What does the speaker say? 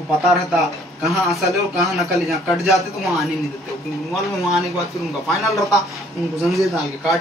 पता रहता कहाँ असल है और कहाँ नकल है। जहाँ कट जाते तो वहाँ आने नहीं देते, क्योंकि मालूम है वहाँ आने के बाद फिर उनका फाइनल रहता, उनको जंजीर डाल के काट।